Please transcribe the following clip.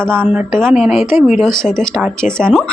కదా అన్నట్టుగా నేనైతే వీడియోస్ అయితే స్టార్ట్ చేశాను.